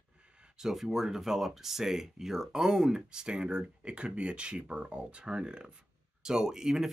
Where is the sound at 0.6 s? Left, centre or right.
Centre.